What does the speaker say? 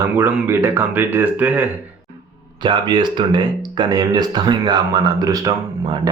మనం కూడా BTech complete చేస్తే జాబ్ చేస్తుండే, కానీ ఏం చేస్తాం ఇంకా మన అదృష్టం. మా.